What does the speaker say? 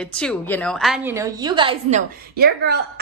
Too, you know, and you know, you guys know your girl.